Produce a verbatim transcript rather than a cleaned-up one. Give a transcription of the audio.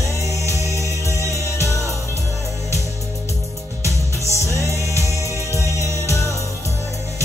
Sailing away, sailing away.